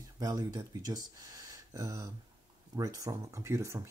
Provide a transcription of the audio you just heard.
Value that we just computed from.